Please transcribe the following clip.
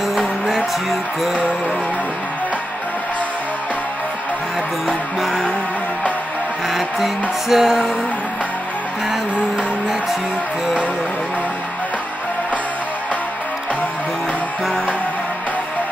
Let you go. I don't mind, I think so. I will let you go. I don't mind.